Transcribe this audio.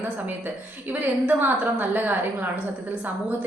സമയത്ത് ഇവർ എന്തുമാത്രം നല്ല കാര്യങ്ങളാണ് സത്യത്തിൽ സമൂഹത്തിന്.